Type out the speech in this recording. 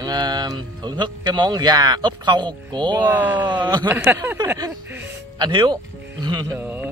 Thưởng thức cái món gà úp khâu của anh Hiếu.